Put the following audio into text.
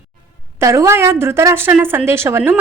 ತರುವಾಯ ಧೃತರಾಷ್ಟ್ರನ ಸಂದೇಶವನ್ನು.